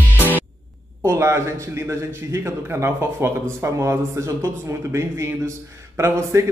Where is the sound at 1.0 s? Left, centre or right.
Right.